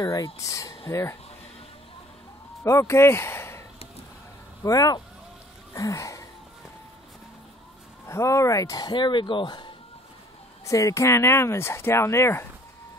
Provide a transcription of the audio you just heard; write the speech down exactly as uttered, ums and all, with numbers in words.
Right there. Okay. Well, all right, there we go. See, the Can-Am is down there.